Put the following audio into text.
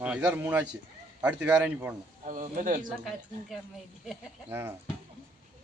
இதோட மூணாச்சு. அடுத்து வேற என்ன போடணும்? ஆ.